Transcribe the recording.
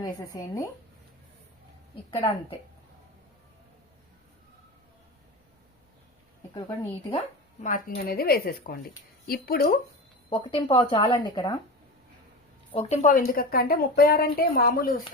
వేసేసేయండి. ఇక్కడ అంతే, ఇక్కడ కూడా నీట్గా మార్కింగ్ అనేది వేసేసుకోండి. ఇప్పుడు 1.25 చాలండి. ఇక్కడ 1.25 ఎందుకక్క అంటే 36 అంటే మామూలు.